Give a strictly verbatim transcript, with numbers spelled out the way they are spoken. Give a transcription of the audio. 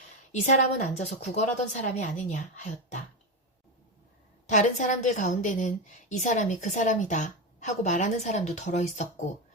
이 사람은 앉아서 구걸하던 사람이 아니냐 하였다. 다른 사람들 가운데는 이 사람이 그 사람이다 하고 말하는 사람도 더러 있었고.